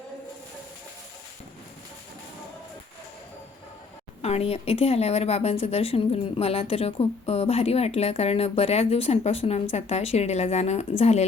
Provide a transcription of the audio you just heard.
आणि इथे आल्यावर बाबांचं दर्शन घेऊन मला तर खूप भारी वाटलं, कारण बऱ्याच दिवसांपासून आमचं आता शिर्डीला जाणं झालेलं.